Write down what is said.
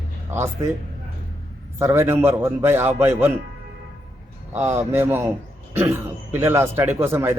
ఆస్తి survey number 1/1 మేము పిల్లల స్టడీ కోసం.